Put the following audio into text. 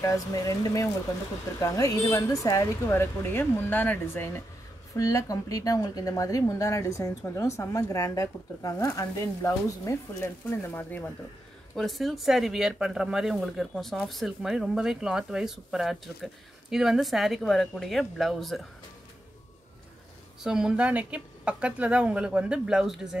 ரெண்டுமே உங்களுக்கு வந்து கொடுத்துருக்காங்க. இது வந்து சாரீக்கு வரக்கூடிய முந்தான டிசைனு. ஃபுல்லாக கம்ப்ளீட்டாக உங்களுக்கு இந்த மாதிரி முந்தான டிசைன்ஸ் வந்துடும். செம்ம கிராண்டாக கொடுத்துருக்காங்க. And then ப்ளவுஸுமே full and full இந்த மாதிரி வந்துடும். ஒரு silk saree wear பண்ணுற மாதிரி உங்களுக்கு இருக்கும். சாஃப்ட் சில்க் மாதிரி ரொம்பவே கிளாத் வைஸ் சூப்பராக இருக்குது. இது வந்து சாரீக்கு வரக்கூடிய ப்ளவுஸு. ஸோ முந்தானைக்கு பக்கத்தில் தான் உங்களுக்கு வந்து ப்ளவுஸ் டிசைன்.